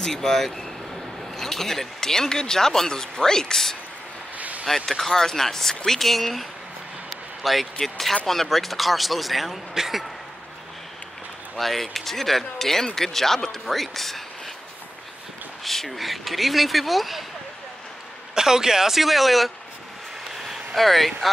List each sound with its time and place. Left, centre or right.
0.0 s speech: centre
4.4 s vehicle: right
4.6 s speech: centre
7.4 s speech: centre
11.5 s speech: centre
15.6 s speech: centre
18.3 s speech: centre